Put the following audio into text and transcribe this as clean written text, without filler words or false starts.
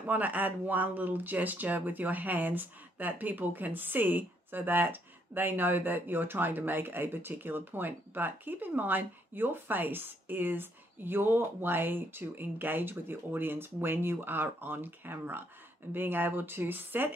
Want to add one little gesture with your hands that people can see so that they know that you're trying to make a particular point. But keep in mind, your face is your way to engage with your audience when you are on camera, and being able to set